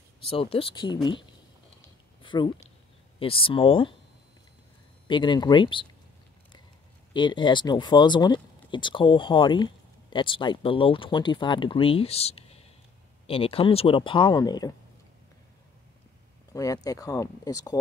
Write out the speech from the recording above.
So this kiwi fruit is small, bigger than grapes. It has no fuzz on it. It's cold hardy. That's like below 25 degrees. And it comes with a pollinator plant that comes. It's called